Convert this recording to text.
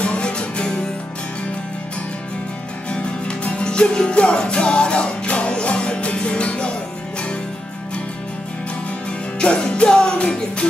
Want it to be. You can grow tired of cold, hard, bitter and lonely. 'Cause you're young and you're